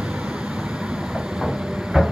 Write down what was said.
(no speech)